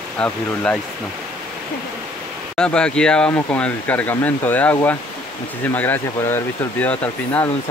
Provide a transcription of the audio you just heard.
Ah, Firulais, no. Bueno, pues aquí ya vamos con el cargamento de agua. Muchísimas gracias por haber visto el video hasta el final. Un